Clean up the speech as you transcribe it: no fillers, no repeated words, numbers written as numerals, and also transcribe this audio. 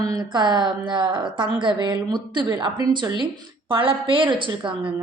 தங்கவேல், முத்துவேல் அப்படின்னு சொல்லி பல பேர் வச்சுருக்காங்கங்க.